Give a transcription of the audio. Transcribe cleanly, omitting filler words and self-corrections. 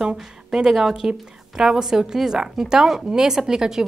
Bem legal aqui para você utilizar. Então, nesse aplicativo